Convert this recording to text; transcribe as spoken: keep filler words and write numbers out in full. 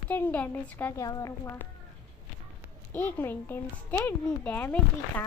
Instant damage का क्या करूँगा? एक minute, instant damage भी काम।